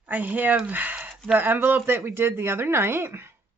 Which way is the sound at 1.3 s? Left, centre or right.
Right.